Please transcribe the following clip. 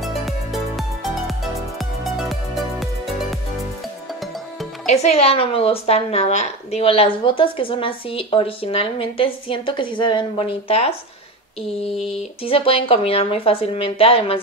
Esa idea no me gusta nada. Digo, las botas que son así originalmente siento que sí se ven bonitas y sí se pueden combinar muy fácilmente, además.